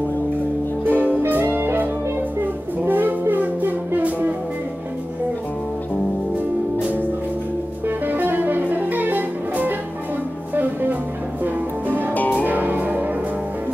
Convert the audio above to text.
(no speech)